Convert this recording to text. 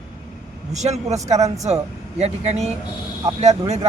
भूषण पुरस्कारांचं या ठिकाणी आपल्या धुळे.